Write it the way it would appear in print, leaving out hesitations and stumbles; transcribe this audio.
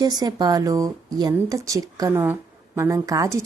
చేసే పాలు ఎంత చిక్కనో మనం కాచి.